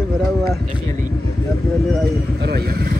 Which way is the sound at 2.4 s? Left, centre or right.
Right.